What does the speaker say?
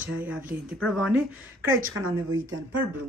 Që ja vlen t'i provoni, krejt çka na nevojiten për brumë.